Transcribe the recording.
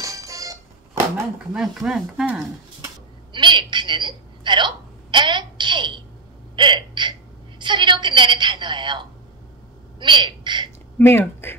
그만, 그만, 그만, 그만. Milk는 바로 LK, ilk 소리로 끝나는 단어예요. Milk. Milk.